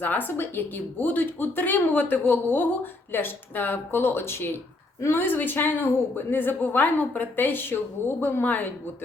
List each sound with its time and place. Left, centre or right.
0.0 s a woman's voice: left